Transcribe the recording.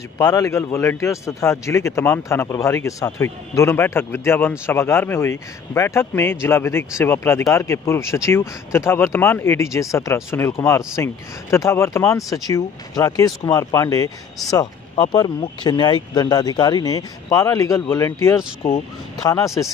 पारालीगल volunteers तथा जिले के तमाम थाना प्रभारी के साथ हुई। दोनों बैठक विद्याभवन सभागार में हुई। बैठक में जिला विधिक सेवा प्राधिकार के पूर्व सचिव तथा वर्तमान ADJ 17 Sunil Kumar Singh तथा वर्तमान सचिव राकेश कुमार पांडे सह अपर मुख्य न्यायिक दंडाधिकारी ने पारालीगल वॉलंटियर्स को थाना से।